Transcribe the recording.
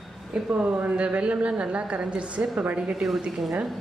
இப்போது இந்த வெல்லம்லாம் நல்லா கரைஞ்சிருச்சு. இப்போ வடிகட்டி ஊற்றிக்குங்க.